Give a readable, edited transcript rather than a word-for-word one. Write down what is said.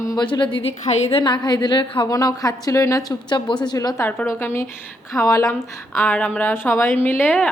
বলছিলো দিদি খাইয়ে দে, না খাইয়ে দিলে খাবো না। ও খাচ্ছিলোই না, চুপচাপ বসেছিলো। তারপর ওকে আমি খাওয়ালাম। আর আমরা সবাই মিলে।